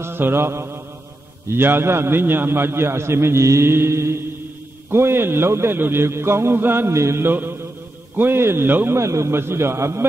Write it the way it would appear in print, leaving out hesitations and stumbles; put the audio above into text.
ဆိုတော့ ရာဇသင်ညာအမကြီး အရှင်မင်းကြီး ကိုယ့်ရဲ့လှုပ်တဲ့လူတွေကောင်းစားနေလို့ ကိုယ့်ရဲ့လုံးမဲ့လူမရှိတော့ အမ